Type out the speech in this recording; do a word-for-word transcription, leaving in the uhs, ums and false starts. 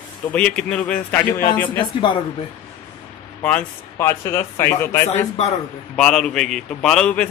तो भैया कितने रुपए से स्टार्टिंग हो जाती है अपने? दस की बारह रुपए, पाँच पाँच से दस साइज होता है, साइज बारह रुपए, बारह रुपए की। तो बारह रुपए।